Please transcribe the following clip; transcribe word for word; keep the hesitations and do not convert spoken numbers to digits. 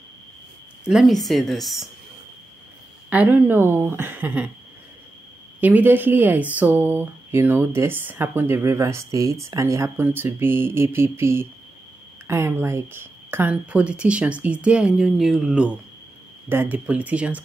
Let me say this. I don't know. Immediately I saw, you know, this happened in Rivers State and it happened to be A P P. I am like, can politicians, is there any new law that the politicians